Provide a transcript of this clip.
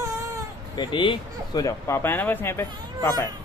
बेटी सो जाओ, पापा है ना बस यहाँ पे, पापा है।